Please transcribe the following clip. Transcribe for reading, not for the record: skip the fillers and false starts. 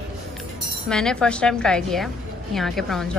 मैंने first time try किया है यहाँ के प्रॉन्स।